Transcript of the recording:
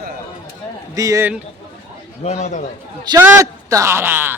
The end. Joy মা তারা। জয় তারা।